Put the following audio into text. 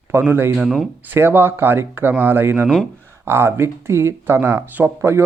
పనులైనను సేవా కార్యక్రమాలైనను ఆ వ్యక్తి తన.